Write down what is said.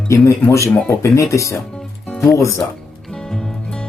І ми можемо опинитися поза.